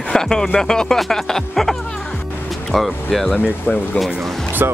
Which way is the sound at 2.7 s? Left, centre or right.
Centre.